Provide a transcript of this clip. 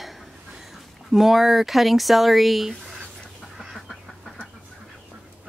More cutting celery.